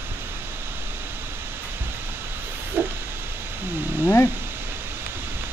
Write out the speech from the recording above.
All right.